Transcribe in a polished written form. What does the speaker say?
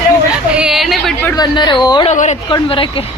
ಏನೇ ಬಿಟ್ಬಿಟ್ಟು ಬಂದವ್ರೆ, ಓಡೋಗೋರು ಎತ್ಕೊಂಡು ಬರಕ್ಕೆ.